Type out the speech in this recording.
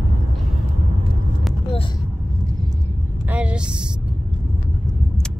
Ugh. I just.